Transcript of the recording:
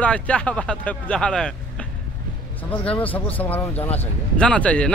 क्या बात है, जा रहे हैं। शपथ ग्रहण में सबको समारोह में जाना चाहिए। जाना चाहिए।